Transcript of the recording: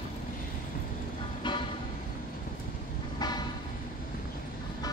(no speech)